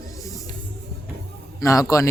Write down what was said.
నాకు.